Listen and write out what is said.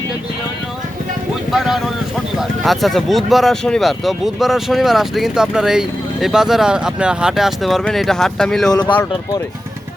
বুধবার আর হলো শনিবার। আচ্ছা আচ্ছা, বুধবার আর শনিবার। তো বুধবার আর শনিবার আসলে কিন্তু আপনার এই বাজার আপনার হাটে আসতে পারবেন। এটা হাটটা মিলে হলো 12টার পরে।